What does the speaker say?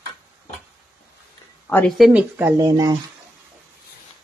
और इसे मिक्स कर लेना है।